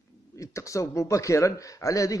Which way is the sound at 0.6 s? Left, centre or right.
Left.